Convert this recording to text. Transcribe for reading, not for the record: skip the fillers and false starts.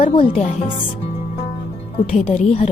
बोलते आहेस, कुठेतरी.